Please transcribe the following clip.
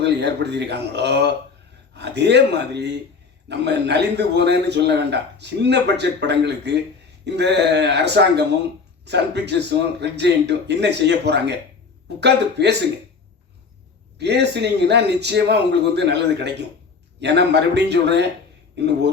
ஏற்படுத்தியிருக்காங்களோ அதே மாதிரி நம்ம நலிந்து போனேன்னு சொல்ல வேண்டாம். சின்ன பட்ஜெட் படங்களுக்கு இந்த அரசாங்கமும் சன் பிக்சர்ஸும் ரெட் ஜெயிண்ட்டும் என்ன செய்ய போகிறாங்க? உட்கார்ந்து பேசுங்க. பேசுனீங்கன்னா நிச்சயமாக உங்களுக்கு வந்து நல்லது கிடைக்கும். ஏன்னா மறுபடியும் சொல்கிறேன், இன்னும் ஒரு